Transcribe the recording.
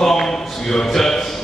Come to your church.